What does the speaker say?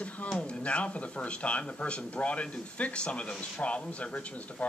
Of homes. And now, for the first time, the person brought in to fix some of those problems at Richmond's Department.